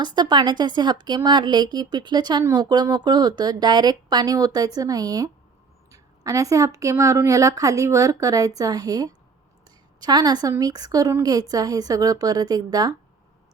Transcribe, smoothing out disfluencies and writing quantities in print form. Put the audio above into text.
मस्त पाण्याचे असे हपके मारले की पिठलं छान मोकळं मोकळं होतं. डायरेक्ट पाणी ओतायचं नाही आहे आणि असे हपके मारून याला खाली वर करायचं आहे. छान असं मिक्स करून घ्यायचं आहे सगळं परत एकदा.